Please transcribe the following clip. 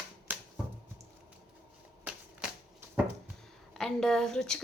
And వృశ్చిక.